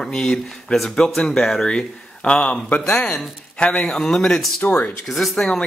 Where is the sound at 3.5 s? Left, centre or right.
Left.